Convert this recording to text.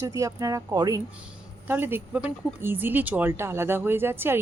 যদি আপনারা করেন তাহলে দেখতে পাবেন খুব ইজিলি জলটা আলাদা হয়ে যাচ্ছে। আর